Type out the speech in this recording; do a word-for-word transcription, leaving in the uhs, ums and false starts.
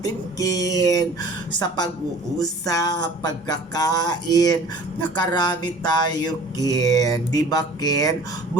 Kin, sa pag-uusap, pagkakain, nakarami tayo, Kin. Di ba, Kin?